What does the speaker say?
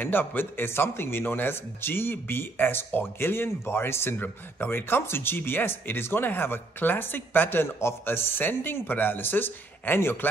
End up with is something we know as GBS or Guillain-Barré syndrome. Now, when it comes to GBS, it is going to have a classic pattern of ascending paralysis, and your